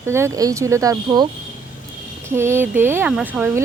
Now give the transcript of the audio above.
তো যাই হোক, এই ছিল তার ভোগ। খেয়ে দিয়ে আমরা সবাই মিলে।